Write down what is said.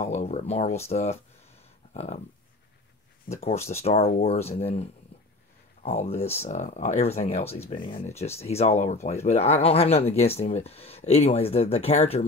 All over at Marvel stuff. Of course, the Star Wars, and then all this, everything else he's been in. It's just, he's all over the place. But I don't have nothing against him. But anyways, the character